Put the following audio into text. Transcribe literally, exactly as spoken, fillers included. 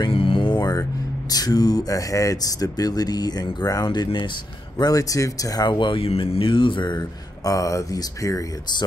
More to ahead stability and groundedness relative to how well you maneuver uh, these periods. So.